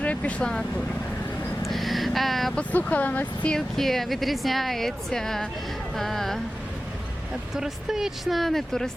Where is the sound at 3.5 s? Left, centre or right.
Centre.